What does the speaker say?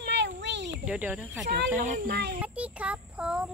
เดี๋ยวเดี๋ยวนะคะ เดี๋ยวแป๊บนึง สวัสดีครับผม.